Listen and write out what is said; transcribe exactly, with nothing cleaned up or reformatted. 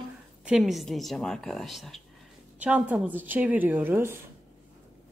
Temizleyeceğim arkadaşlar. Çantamızı çeviriyoruz.